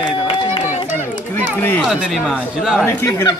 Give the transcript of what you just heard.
Cri cri. Ora te li mangi, dai. Ma perché cri?